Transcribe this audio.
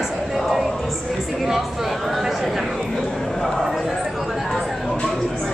Sa letter this week. Sige, next week. Pasya lang. Sasagot na kasama.